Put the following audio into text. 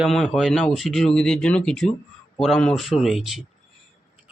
নিরাময় হয় না। ওসিডি রোগীদের জন্য কিছু পরামর্শ রয়েছে।